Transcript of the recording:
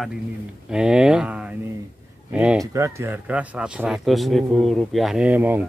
Ini. Nah, ini. Ini juga di harga 100.000 rupiah nih, monggo.